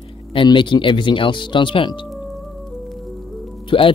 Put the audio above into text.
and making everything else transparent. To add